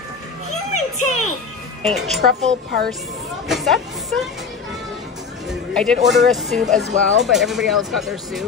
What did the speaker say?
Human tank! Truffle parsets. I did order a soup as well, but everybody else got their soup.